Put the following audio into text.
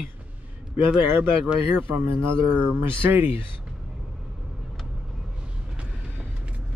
We have an airbag right here from another Mercedes.